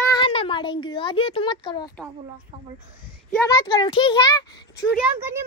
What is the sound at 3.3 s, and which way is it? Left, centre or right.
Speech, centre.